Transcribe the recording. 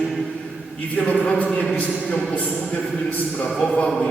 I wielokrotnie biskupią posługę w nim sprawował.